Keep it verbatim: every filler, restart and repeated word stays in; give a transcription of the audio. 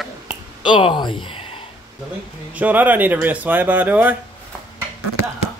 Oh, yeah. Sean, I don't need a rear sway bar, do I? No.